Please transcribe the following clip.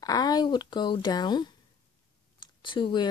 I would go down to where